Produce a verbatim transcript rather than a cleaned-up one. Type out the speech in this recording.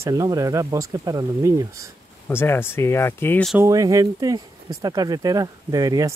El nombre, ¿verdad? Bosque para los niños. O sea, si aquí sube gente, esta carretera debería